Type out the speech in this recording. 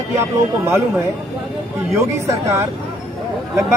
कि आप लोगों को मालूम है कि योगी सरकार लगभग।